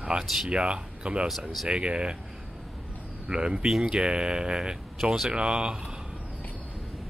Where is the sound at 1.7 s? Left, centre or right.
Right.